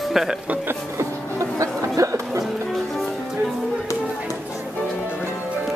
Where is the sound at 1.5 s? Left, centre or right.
Right.